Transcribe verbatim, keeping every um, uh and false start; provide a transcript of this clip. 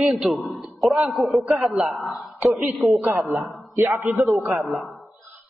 Qur-aanku wuxuu ka hadlaa tawxiidka, wuu ka hadlaa iyo caqiidada wuu ka hadlaa.